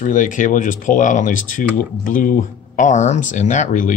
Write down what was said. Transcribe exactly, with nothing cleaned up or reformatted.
Relay cable, just pull out on these two blue arms and that release.